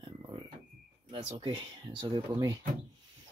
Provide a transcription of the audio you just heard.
That's okay. It's okay for me.